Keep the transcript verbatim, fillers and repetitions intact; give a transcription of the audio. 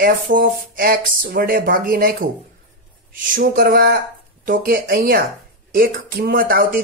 F of x વડે ભાગી નાખ્યું. શું કરવા? તો કે અહીંયા એક કિંમત આવતી.